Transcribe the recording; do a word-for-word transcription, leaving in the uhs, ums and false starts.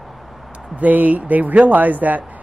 They, they realized that.